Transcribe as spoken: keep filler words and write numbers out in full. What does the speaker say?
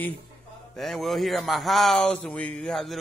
Then we're here at my house and we have little.